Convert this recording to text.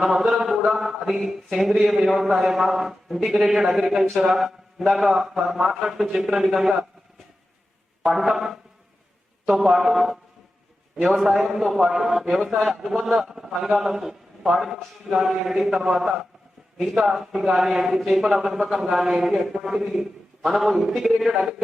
మనమందరం కూడా అది సేంద్రియ వ్యవసాయమా, ఇంటిగ్రేటెడ్ అగ్రికల్చరా, ఇందాక వారు మాట్లాడుతూ చెప్పిన విధంగా పంటతో పాటు వ్యవసాయంతో పాటు వ్యవసాయ అనుబంధ రంగాలకు పాడి పశువులు కానివ్వండి, తర్వాత మిగతా కానివ్వండి, చేపల పెంపకం కానివ్వండి, అటువంటివి మనము ఇంటిగ్రేటెడ్.